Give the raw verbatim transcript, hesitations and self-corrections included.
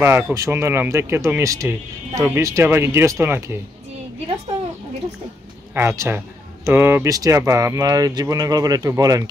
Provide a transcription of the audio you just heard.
বা খুব সুন্দর নাম, দেখতে তো মিষ্টি। তো বৃষ্টি আপা কি গৃহস্থ নাকি? জি, গৃহস্থ, গৃহস্থ। আচ্ছা, তো বৃষ্টি আপা আপনার জীবনের গল্পটা একটু বলেন।